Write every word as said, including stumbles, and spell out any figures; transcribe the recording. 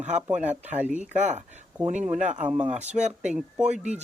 Hapon at halika, kunin mo na ang mga swerteng four digit.